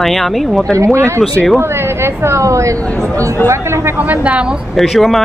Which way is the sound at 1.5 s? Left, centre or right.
Right.